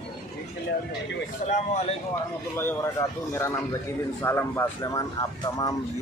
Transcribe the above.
अस्सलामुअलैकुम वरहमतुल्लाहि वबरकातुहू। मेरा नाम ज़की बिन सालम बासलेमान। आप तमाम।